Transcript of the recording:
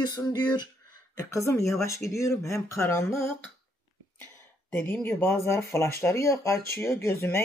Diyor. E kızım yavaş gidiyorum. Hem karanlık. Dediğim gibi bazıları flaşları yok açıyor gözüme.